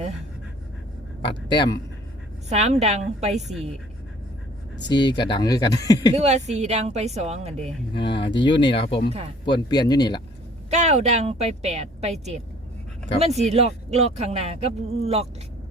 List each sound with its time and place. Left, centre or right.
1.2 s a man's voice: centre
2.5 s speech: right
4.9 s speech: centre
6.1 s speech: right
7.9 s speech: left
10.7 s speech: right
13.4 s speech: right